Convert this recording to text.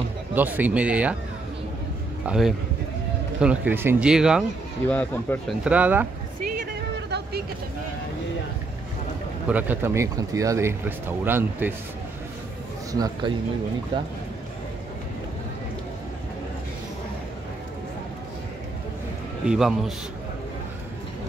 12:30 ya. A ver, son los que recién llegan y van a comprar su entrada. Sí, debe haber dado ticket también. Por acá también cantidad de restaurantes. Es una calle muy bonita. Y vamos.